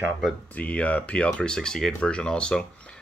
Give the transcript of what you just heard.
But the PL368 version also.